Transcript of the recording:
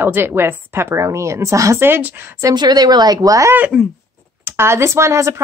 It with pepperoni and sausage. So I'm sure they were like, what? This one has a